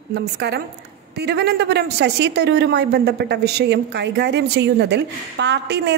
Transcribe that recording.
നമസ്കാരം. തിരുവനന്തപുരം ശശി തരൂരുമായി ബന്ധപ്പെട്ട വിഷയം കൈകാര്യം ചെയ്യുന്നതിൽ പാർട്ടി.